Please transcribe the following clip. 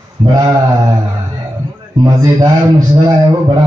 बड़ा मजेदार मशगला है वो, बड़ा।